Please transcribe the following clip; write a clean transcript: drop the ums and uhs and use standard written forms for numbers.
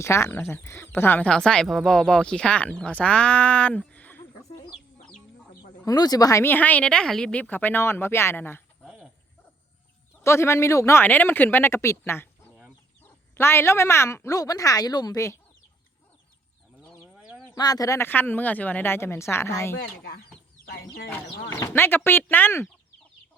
ขี้คร้านว่าซั่น พ่อเฒ่าแม่เฒ่าใช้ เพราะว่าบ่ขี้คร้านว่าซั่น มึงดูสิบ่ให้มีไฮ่แน่ได้หา รีบๆ เข้าไปนอนบ่พี่อ้ายนั่นน่ะ โตที่มันมีลูกน้อยเนี่ย มันขึ้นไปในกระปิดน่ะ ไล่ลงไปหม่ำ ลูกมันถ่าอยู่ลุ่มพี้ มาเถอะได้นะ คันเมือสิว่าได้ จะแม่นสาดให้ ในกระปิดนั่น